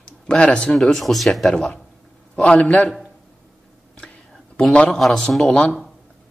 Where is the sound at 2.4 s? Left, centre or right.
Left.